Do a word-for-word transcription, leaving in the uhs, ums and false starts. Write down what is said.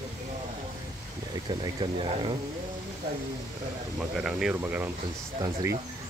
Ini ikon-ikonnya. Rumah Gadang ni rumah Gadang Tan Sri.